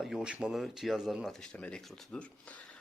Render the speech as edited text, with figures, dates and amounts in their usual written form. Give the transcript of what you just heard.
Yoğuşmalı cihazların ateşleme elektrotudur.